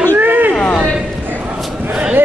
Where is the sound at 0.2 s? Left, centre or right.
Right.